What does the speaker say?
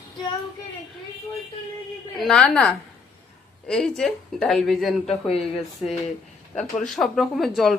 না না, এই যে ডাল ভেজানোটা হয়ে গেছে। তারপরে সব রকমের জল।